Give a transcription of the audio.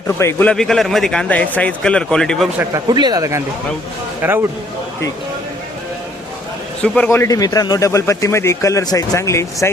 रुपये. गुलाबी कलर मध्ये कांदा आहे. Size, colour, quality बघू शकता. कुठले दादा कांदे? राऊड. ठीक. सुपर क्वालिटी मित्रांनो, डबल पत्तीमध्ये, कलर, साईज चांगली साईज.